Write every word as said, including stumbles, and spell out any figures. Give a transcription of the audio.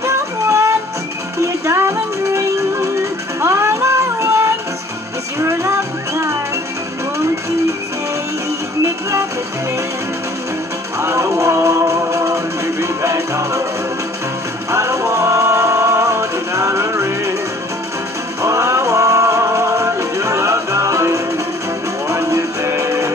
Don't want your diamond ring. All I want is your love, darling. Won't you take me back again? I don't want your greenback dollar. I don't want your diamond ring. All I want is your love, darling. Won't you take